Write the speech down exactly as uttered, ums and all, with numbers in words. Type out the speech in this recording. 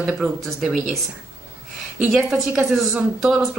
De productos de belleza. Y ya está, chicas, esos son todos los